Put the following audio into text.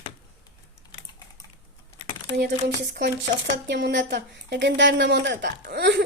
No niedługo mi się skończy. Ostatnia moneta. Legendarna moneta.